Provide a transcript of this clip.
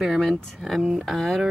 Experiment. I don't